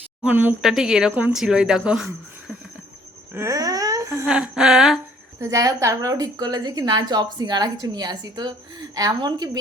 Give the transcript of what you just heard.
তখন মুখটা ঠিক এরকম ছিলই দেখো। তো যাই হোক, তারপরেও ঠিক করলে যে কি না চপ সিঙ্গারা কিছু নিয়ে আসি। তো এমন কি।